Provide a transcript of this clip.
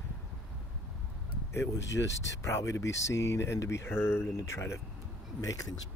It was just probably to be seen and to be heard and to try to make things